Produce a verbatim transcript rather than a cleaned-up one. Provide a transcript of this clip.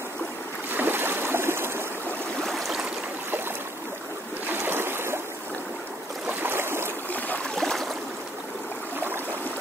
(no speech)